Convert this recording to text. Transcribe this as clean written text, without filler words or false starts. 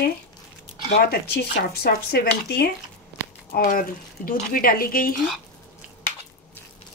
बहुत अच्छी soft soft से बनती है और दूध भी डाली गई है।